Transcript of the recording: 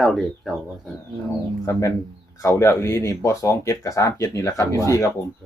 วเลขเจ้าว่าซั่น เอาคันแม่นเขาแล้วอีหลีนี่บ่27กับ37นี่แหละครับ FC ครับผม